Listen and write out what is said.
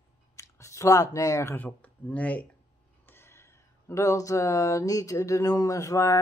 Het slaat nergens op. Nee. Dat niet de noemenswaardige.